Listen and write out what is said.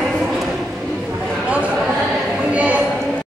Muy bien.